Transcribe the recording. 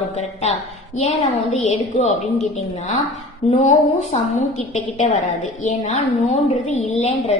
கரெக்டா? ஏன் நம்ம வந்து எடுக்கிறோம் அப்படின்னு கேட்டிங்கன்னா, நோவும் சம்மும் கிட்ட கிட்ட வராது. ஏன்னா நோன்றது இல்லைன்றது.